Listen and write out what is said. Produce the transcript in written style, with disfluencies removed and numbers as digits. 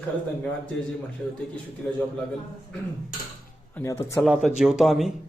खरंच धन्यवाद जे जे म्हटले होते की श्रुतीला जॉब लागेल. आणि आता चला, आता जेवतो आम्ही.